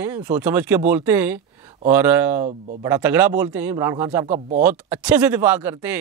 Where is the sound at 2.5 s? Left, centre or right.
Centre.